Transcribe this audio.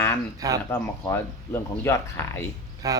าน ครับ แล้วก็มาขอเรื่องของยอดขาย ครับ